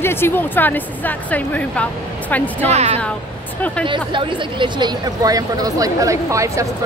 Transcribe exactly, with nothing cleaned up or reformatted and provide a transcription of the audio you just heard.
Literally walked around this exact same room about twenty times Yeah. now. There's Jodie's like literally right in front of us, like like five steps in front.